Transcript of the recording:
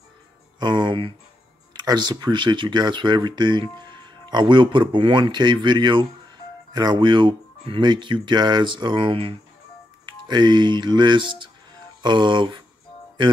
I just appreciate you guys for everything. I will put up a 1K video, and I will make you guys a list of.